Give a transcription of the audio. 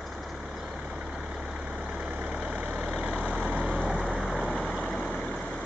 (no speech)